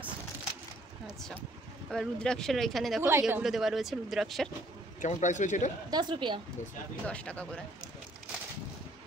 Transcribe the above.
আচ্ছা, আবার রুদ্রাক্ষের এখানে দেখো ইয়েগুলো দেওয়া রয়েছে রুদ্রাক্ষের। কেমন প্রাইস রয়েছে এটা? 10 রুপিয়া। 10 টাকা করে।